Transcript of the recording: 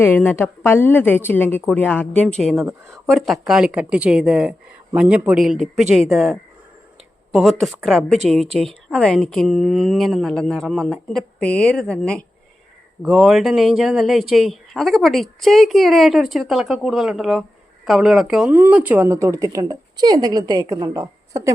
എഴുന്നേറ്റ പല്ല് തേച്ചില്ലെങ്കിൽ കൂടി ആദ്യം ചെയ്യുന്നത് ഒരു തക്കാളി കട്ട് ചെയ്ത് മഞ്ഞപ്പൊടിയിൽ ഡിപ്പ് ചെയ്ത് മുഖത്ത് സ്ക്രബ് ചെയ്യിച്ചേ. അതാ എനിക്കിങ്ങനെ നല്ല നിറം വന്ന്. എന്റെ പേര് തന്നെ ഗോൾഡൻ ഏഞ്ചൽ എന്നല്ലേ ഇച്ചേ. അതൊക്കെ പോട്ടെ, ഇച്ചയ്ക്ക് ഈയിടെയായിട്ട് ഒരു ഇച്ചിരി തിളക്കം കൂടുതലുണ്ടല്ലോ. കവിളുകളൊക്കെ ഒന്നിച്ച് വന്ന് തൊടുത്തിട്ടുണ്ട്. ഇച്ചേ എന്തെങ്കിലും തേക്കുന്നുണ്ടോ? സത്യം.